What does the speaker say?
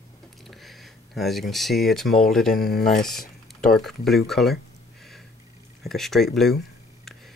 As you can see, it's molded in nice dark blue color, like a straight blue.